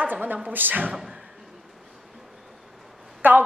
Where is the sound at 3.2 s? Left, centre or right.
Right.